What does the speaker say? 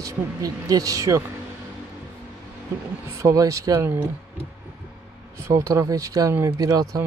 Hiç bir geçiş yok. Sola hiç gelmiyor. Sol tarafa hiç gelmiyor. Biri atamıyor.